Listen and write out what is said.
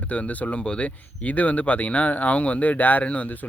எடுத்து வந்து சொல்லும்போது இது வந்து பார்த்திங்கன்னா அவங்க வந்து டேருன்னு வந்து.